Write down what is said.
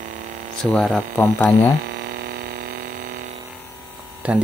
Suara pompanya. Dan